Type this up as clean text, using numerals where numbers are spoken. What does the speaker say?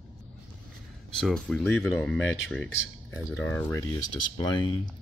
So if we leave it on metrics as it already is displaying,